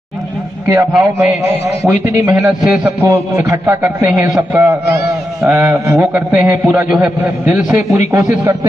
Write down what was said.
के अभाव में वो इतनी मेहनत से सबको इकट्ठा करते हैं, सबका वो करते हैं, पूरा जो है दिल से पूरी कोशिश करते।